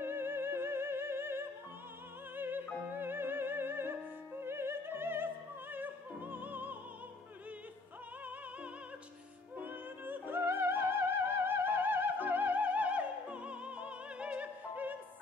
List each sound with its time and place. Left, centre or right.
0.0 s music: right
2.3 s opera: right
9.6 s music: right